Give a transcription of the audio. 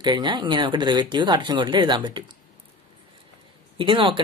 കഴിഞ്ഞാൽ ഇങ്ങനെ നമുക്ക് ഡെറിവേറ്റീവ് കാർട്ടീഷ്യൻ കോർഡിനേറ്റിൽ എഴുതാൻ പറ്റും. ഇനി നോക്കേണ്ട.